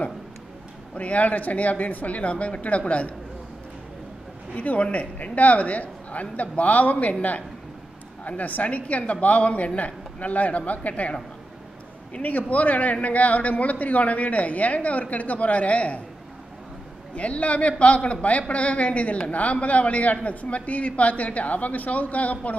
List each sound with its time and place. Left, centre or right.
0.9 s a man's voice: left
4.6 s a man's voice: left
17.1 s a man's voice: left